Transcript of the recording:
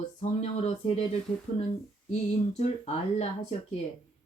성령으로 세례를 베푸는 이인 줄 알라 하셨기에.